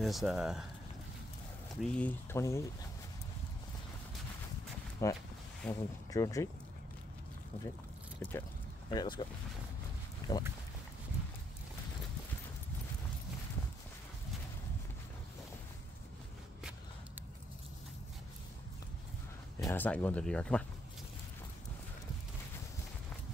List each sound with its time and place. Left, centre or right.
0.0 s speech: centre
1.8 s speech: centre
5.0 s speech: centre
8.2 s speech: centre
10.3 s speech: centre
19.6 s speech: centre